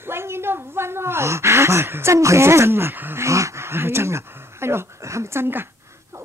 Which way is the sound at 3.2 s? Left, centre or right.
Right.